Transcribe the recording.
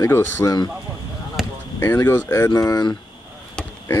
There goes Slim. And there goes Ednan.